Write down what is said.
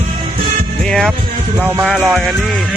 นี่ครับ เรามาลอยกันที่